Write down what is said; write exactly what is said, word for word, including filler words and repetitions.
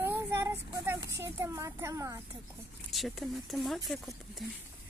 Ми зараз будемо вчити математику. Вчити математику будемо.